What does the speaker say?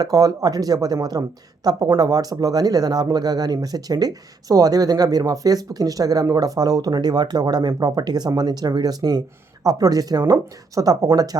Call attend చేయకపోతే మాత్రం తప్పకుండా వాట్సాప్లో కానీ లేదా నార్మల్గా కానీ మెసేజ్ చేయండి. సో అదేవిధంగా మీరు మా ఫేస్బుక్, ఇన్స్టాగ్రామ్ను కూడా ఫాలో అవుతుండండి. వాటిలో కూడా మేము ప్రాపర్టీకి సంబంధించిన వీడియోస్ని అప్లోడ్ చేస్తూనే ఉన్నాం. సో తప్పకుండా.